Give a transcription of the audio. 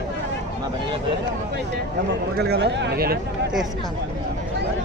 తీసుకోండి.